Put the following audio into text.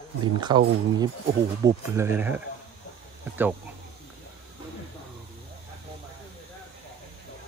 ดินเข้าอย่างนี้โอ้โหบุบเลยนะฮะ กระจก